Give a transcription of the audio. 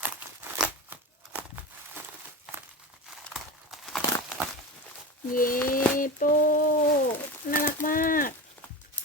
เย้โป้ น่ารักมาก